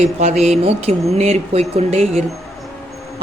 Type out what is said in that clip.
பாதையை நோக்கி முன்னேறி போய்க்கொண்டே இரு.